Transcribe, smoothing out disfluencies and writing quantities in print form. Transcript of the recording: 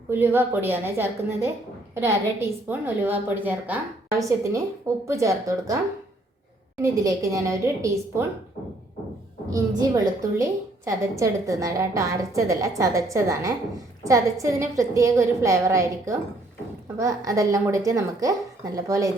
ഉലുവ പൊടിയാണ് ചേർക്കുന്നത്. ഒരു അര ടീസ്പൂൺ ഉലുവ പൊടി ചേർക്കാം. ആവശ്യത്തിന് ഉപ്പ് ചേർത്ത് കൊടുക്കാം. ഇനി ഇതിലേക്ക് ഞാൻ ഒരു ടീസ്പൂൺ ഇഞ്ചി വെളുത്തുള്ളി ചതച്ചെടുത്തതാണ് കേട്ടോ, അരച്ചതല്ല ചതച്ചതാണ്. ചതച്ചതിന് പ്രത്യേക ഒരു ഫ്ലേവറായിരിക്കും. അപ്പോൾ അതെല്ലാം കൂടിയിട്ട് നമുക്ക് നല്ലപോലെ.